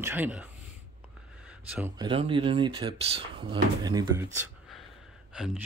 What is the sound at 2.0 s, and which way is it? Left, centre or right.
Speech, centre.